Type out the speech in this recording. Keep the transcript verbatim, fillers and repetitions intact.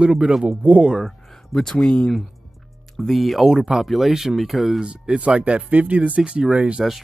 Little bit of a war between the older population, because it's like that fifty to sixty range that's